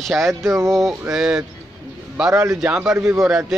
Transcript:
शायद वो बहरहाल जहाँ पर भी वो रहते।